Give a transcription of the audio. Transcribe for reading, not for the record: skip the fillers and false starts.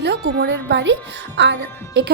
কুমোরের বাড়ি। আর এখানে।